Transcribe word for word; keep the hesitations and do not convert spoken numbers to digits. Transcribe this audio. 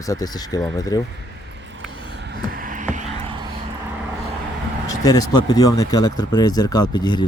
Тисяч кілометрів. Чотири склопідйомники, електропривід дзеркал, підігрів.